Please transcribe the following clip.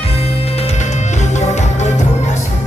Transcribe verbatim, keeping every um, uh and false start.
이별하고 돌아서.